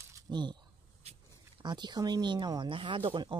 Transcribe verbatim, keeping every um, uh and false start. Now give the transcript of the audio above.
นี่ เอาที่เขาไม่มีหนอนนะคะ ดอกอ่